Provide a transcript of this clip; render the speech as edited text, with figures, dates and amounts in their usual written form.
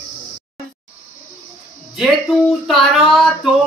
જે તું તારા તો.